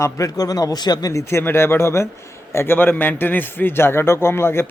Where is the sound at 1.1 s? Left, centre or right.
Left.